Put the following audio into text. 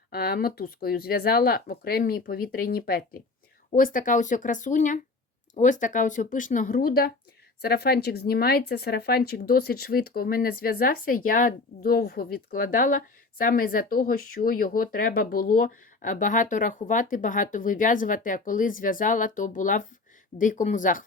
мотузкою, зв'язала окремі повітряні петлі. Ось така ось красуня, ось така ось пишна груда. Сарафанчик знімається, сарафанчик досить швидко в мене зв'язався, я довго відкладала саме за того, що його треба було багато рахувати, багато вив'язувати, а коли зв'язала, то була в дикому захваті.